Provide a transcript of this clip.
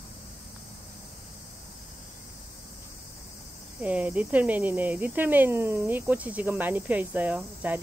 예, 리틀맨이네. 리틀맨이 꽃이 지금 많이 펴 있어요. 자,